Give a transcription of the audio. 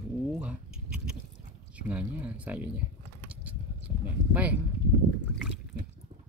អូឆ្ងាញ់ណាសាច់វាសាច់ណែនប៉ែង។